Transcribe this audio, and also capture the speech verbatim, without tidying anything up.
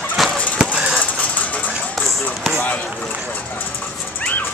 Just do a Mariah real quick, huh?